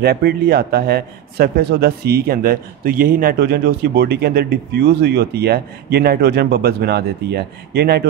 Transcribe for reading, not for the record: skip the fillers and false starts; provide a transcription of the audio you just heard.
Rapidly आता है surface of the सी के अंदर, तो यही नाइट्रोजन जो उसकी बॉडी के अंदर डिफ्यूज़ हुई होती है, ये नाइट्रोजन बबल्स बना देती है। ये।